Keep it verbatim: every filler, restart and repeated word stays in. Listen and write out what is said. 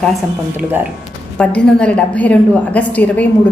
ప్రకాశం పంతులు గారు. పద్దెనిమిది వందల డెబ్భై రెండు ఆగస్టు ఇరవై మూడు.